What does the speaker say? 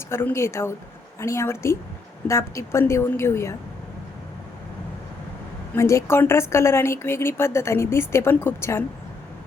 करून घेत आहोत आणि यावरती दापटीप पण देऊन घेऊया. म्हणजे एक कॉन्ट्रास्ट कलर आणि एक वेगळी पद्धत आणि दिसते पण खूप छान.